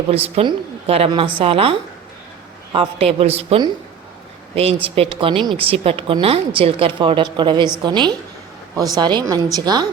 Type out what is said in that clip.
Tablespoon garam masala, half tablespoon వేయించి పెట్టుకొని mixie పట్టుకున్న జీలకర్ర పౌడర్ కూడా వేసుకొని ఒకసారి మంచిగా.